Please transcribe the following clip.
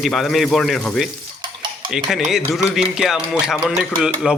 এটি বাদামি বর্ণের হবে। এখানে দুটো ডিমকে আম্মু সামান্য একটু লবণ।